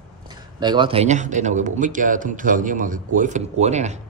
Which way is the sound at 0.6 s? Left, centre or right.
Centre.